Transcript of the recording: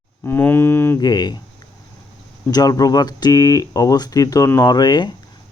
মোঙ্গে জলপ্রপাতটি অবস্থিত নরওয়ে।